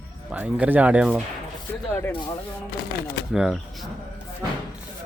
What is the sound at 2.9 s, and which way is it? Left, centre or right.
Speech, left.